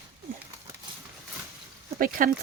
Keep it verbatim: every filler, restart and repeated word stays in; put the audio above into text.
เอาไปคั้น